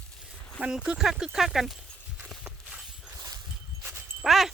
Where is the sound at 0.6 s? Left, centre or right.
Centre.